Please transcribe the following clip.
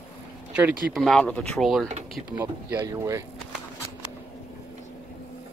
Try to keep them out of the troller. Keep them up, yeah, your way.